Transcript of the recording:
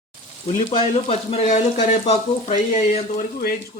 ఉల్లిపాయలు, పచ్చిమిరకాయలు, కరివేపాకు ఫ్రై అయ్యేంత వరకు వేయించుకుందాం.